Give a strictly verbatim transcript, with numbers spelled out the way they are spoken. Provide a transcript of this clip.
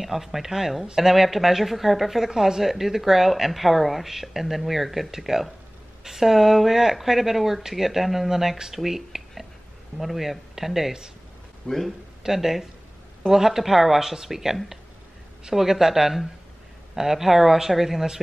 Off my tiles. And then we have to measure for carpet for the closet, do the grout, and power wash, and then we are good to go. So we got quite a bit of work to get done in the next week. What do we have? ten days. When? ten days. We'll have to power wash this weekend. So we'll get that done. Uh, power wash everything this week.